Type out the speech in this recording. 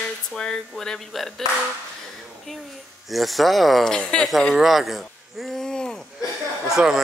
Twerk, whatever you gotta do. Period. Yes, sir. That's how we rocking. Yeah. What's up, man?